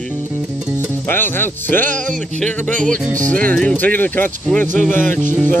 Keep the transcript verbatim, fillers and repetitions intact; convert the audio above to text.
I don't have time to care about what you say or even taking the consequence of the actions.